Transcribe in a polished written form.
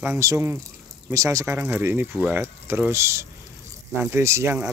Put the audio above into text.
Langsung misal sekarang hari ini buat, terus nanti siang.